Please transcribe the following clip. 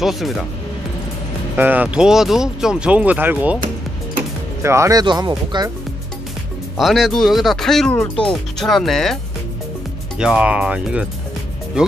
좋습니다. 도어도 좀 좋은 거 달고, 제가 안에도 한번 볼까요? 안에도 여기다 타일을 또 붙여놨네. 야, 이거.